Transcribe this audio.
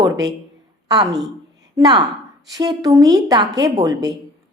করবে। আমি, না, সে তুমি তাকে বলবে।